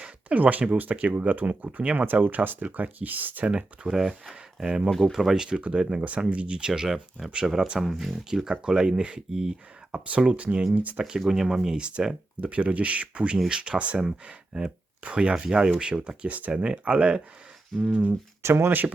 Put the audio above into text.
Też właśnie był z takiego gatunku. Tu nie ma cały czas tylko jakichś scen, które mogą prowadzić tylko do jednego. Sami widzicie, że przewracam kilka kolejnych i absolutnie nic takiego nie ma miejsca. Dopiero gdzieś później z czasem pojawiają się takie sceny, ale czemu one się